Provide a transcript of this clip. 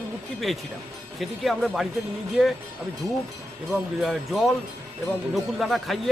মূর্তি পেয়েছিলাম, সেটিকে আমরা বাড়িতে নিয়ে গিয়ে আমি ধূপ এবং জল এবং নকুলদানা খাইয়ে।